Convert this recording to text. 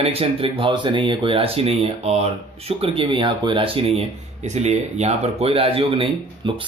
Connection त्रिक भाव से नहीं है, कोई राशि नहीं है, और शुक्र की भी यहाँ कोई राशि नहीं है, इसलिए यहाँ पर कोई राजयोग नहीं। नुकसान।